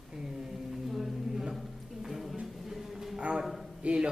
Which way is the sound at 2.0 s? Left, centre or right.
Centre.